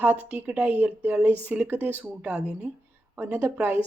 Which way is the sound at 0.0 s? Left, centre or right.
Right.